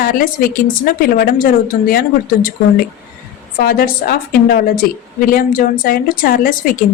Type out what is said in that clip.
Charles వికిన్స్ను పిలవడం జరుగుతుంది అని గుర్తుంచుకోండి. Fathers of Indology William Jones and Charles Wilkins.